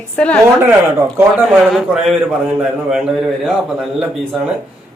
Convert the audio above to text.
Cotton ആണ് കേട്ടോ. Cotton വേണമെന്ന് കുറെ പേര് പറഞ്ഞിട്ടുണ്ടായിരുന്നു. വേണ്ടവര് വരിക. അപ്പൊ നല്ല പീസാണ്.